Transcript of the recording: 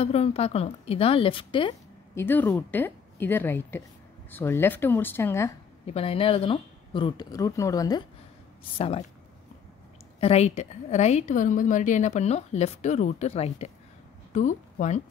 அப்புறம் பார்க்கணும், இதுதான் லெஃப்ட்டு, இது ரூட்டு, இது right. So left முடிச்சிட்டாங்க. இப்போ நான் என்ன எழுதணும்? Root. Root node வந்து 7. ரைட்டு வரும்போது மறுபடியும் என்ன பண்ணணும்? Left, root, right, 2 1.